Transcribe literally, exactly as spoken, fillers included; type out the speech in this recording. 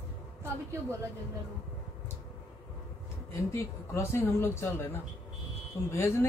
तो अभी क्यों बोला जंगल में? एंटी क्रॉसिंग हम लोग चल रहे ना, तुम भेजने।